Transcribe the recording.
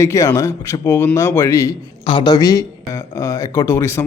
ാണ്. പക്ഷെ പോകുന്ന വഴി അടവി എക്കോ ടൂറിസം.